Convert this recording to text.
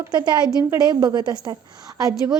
फक्त त्या आजींकडे बघत असतात. आजी.